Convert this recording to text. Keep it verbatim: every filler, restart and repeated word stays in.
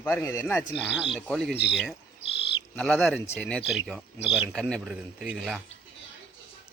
பாருங்கள், இது என்ன ஆச்சுன்னா, அந்த கோழி குஞ்சுக்கு நல்லா தான் இருந்துச்சு நேற்று வரைக்கும். இங்கே பாருங்கள், கண் எப்படி இருக்குதுன்னு தெரியுதுங்களா?